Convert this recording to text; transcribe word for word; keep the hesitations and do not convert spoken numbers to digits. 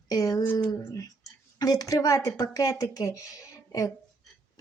Е, відкривати пакетики. Е,